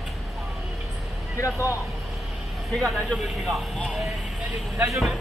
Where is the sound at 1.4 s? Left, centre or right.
Left.